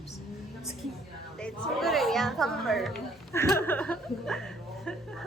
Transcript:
내 친구를 위한 선물.